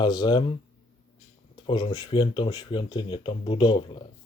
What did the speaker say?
Razem tworzą świętą świątynię, tą budowlę.